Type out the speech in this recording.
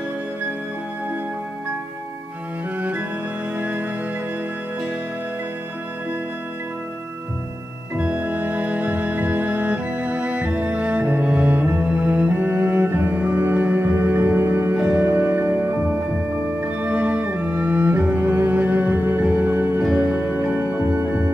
(no speech)